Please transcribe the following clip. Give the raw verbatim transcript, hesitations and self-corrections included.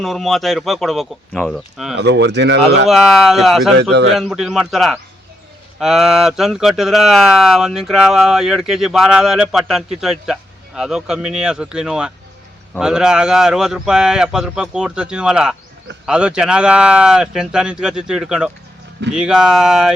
ನೂರ ಮೂವತ್ತೈದು ರೂಪಾಯಿ ಕೊಡ್ಬೇಕು. ಹೌದು. ಹ್ಮ್. ಅದು ಒರಿಜಿನಲ್. ಅದು ಹಸನ್ ಸುತ್ತಲಿ ಅಂದ್ಬಿಟ್ಟು ಇದು ಮಾಡ್ತಾರ. ತಂದು ಕಟ್ಟಿದ್ರ ಒಂದ್ ನಿಂಕ್ರ ಎರಡು ಕೆ ಜಿ ಭಾರ ಆದಲ್ಲೇ ಪಟ್ಟ ಅಂತ ಕಿತ್ತೋಯ್ತ. ಅದು ಕಮ್ಮಿನೇ ಸುತ್ತಲಿನೂ. ಅಂದ್ರ ಆಗ ಅರವತ್ತು ರೂಪಾಯಿ ಎಪ್ಪತ್ತು ರೂಪಾಯಿ ಕೊಡ್ತಿದ್ವಲ್ಲ, ಅದು ಚೆನ್ನಾಗ ಸ್ಟ್ರೆಂತ್ ನಿಂತ್ಕೊತಿತ್ತು ಹಿಡ್ಕೊಂಡು. ಈಗ.